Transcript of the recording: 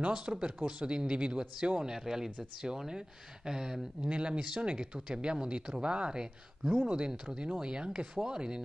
Nostro percorso di individuazione e realizzazione, nella missione che tutti abbiamo di trovare l'uno dentro di noi e anche fuori di